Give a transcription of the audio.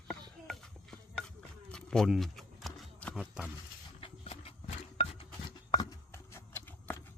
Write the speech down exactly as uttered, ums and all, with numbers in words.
ป่น เฮาตำ